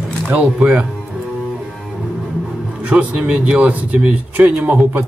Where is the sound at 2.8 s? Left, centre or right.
Centre.